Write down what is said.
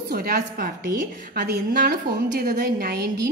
Swaraj party. അത് എന്നാണ് form ചെയ്തത്? 19